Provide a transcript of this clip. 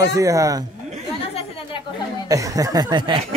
Sí, ajá. Yo no sé si tendrá cosa buena.